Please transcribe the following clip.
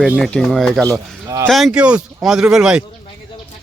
Netting হয়ে গেল। Thank you আমাদের রুবেল ভাই।